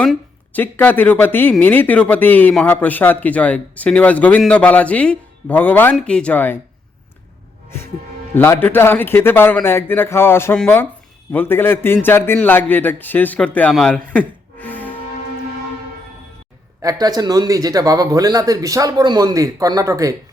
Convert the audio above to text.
চিক্কা Tirupati, mini Tirupati মহাপ্রসাদ কি জয়, শ্রীনিবাস গোবিন্দ বালাজি ভগবান কি জয়। লাড্ডুটা আমি খেতে পারবো না, একদিনে খাওয়া অসম্ভব, বলতে গেলে 3-4 দিন লাগবে এটা শেষ করতে আমার। একটা আছে নন্দী, যেটা বাবা ভোলেনাথের বিশাল বড় মন্দির কর্ণাটকে।